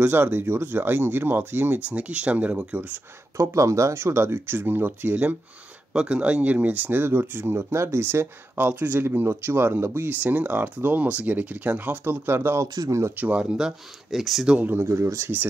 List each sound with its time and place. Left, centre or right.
0.0 s speech: right
1.9 s speech: centre
3.3 s speech: right
5.9 s speech: centre; by 10.1 s right
10.2 s speech: right
12.6 s speech: right
13.1 s speech: right
13.4 s speech: centre
14.8 s speech: right